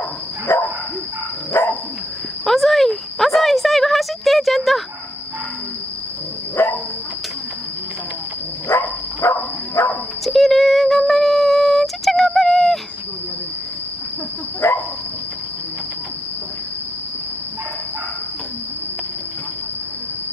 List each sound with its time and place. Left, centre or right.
0.5 s cricket: left
1.5 s dog: left
2.4 s a sound: centre
6.6 s cricket: left
8.6 s dog: left
10.2 s a sound: centre
14.6 s cricket: left